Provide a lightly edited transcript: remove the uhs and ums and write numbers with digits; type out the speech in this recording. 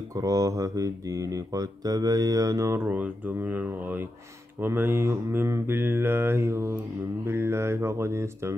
إكراه في الدين قد تبين الرشد من الغي ومن يؤمن بالله فقد استمسك.